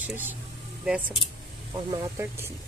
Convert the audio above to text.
Dessa formato aqui.